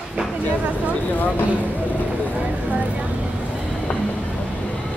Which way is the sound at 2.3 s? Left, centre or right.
Right.